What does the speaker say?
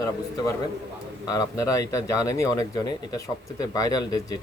আপনারা বুঝতে পারবেন। আর আপনারা এটা জানেনই অনেকজনে, এটা সবচেয়ে ভাইরাল ড্রেস যেটা।